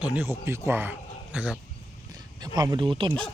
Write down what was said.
ต้นนี้ 6 ปีกว่านะครับ เดี๋ยวพามาดูต้น